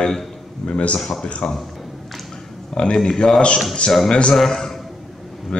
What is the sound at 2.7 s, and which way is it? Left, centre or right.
Speech, left.